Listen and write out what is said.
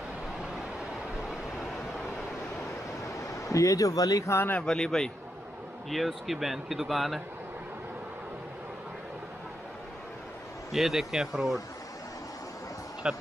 ये जो वली खान है, वली भाई, ये उसकी बहन की दुकान है। ये देखें अखरोट छत।